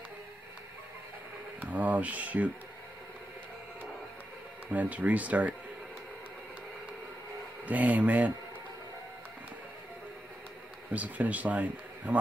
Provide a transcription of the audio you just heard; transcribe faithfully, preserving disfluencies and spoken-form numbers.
Oh, shoot. We had to restart. Dang, man. Where's the finish line? Come on.